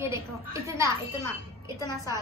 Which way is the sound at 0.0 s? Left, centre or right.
Centre.